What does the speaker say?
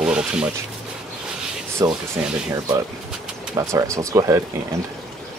A little too much silica sand in here, but that's all right. So let's go ahead and